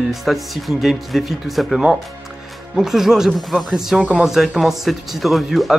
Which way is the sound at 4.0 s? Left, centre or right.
Centre.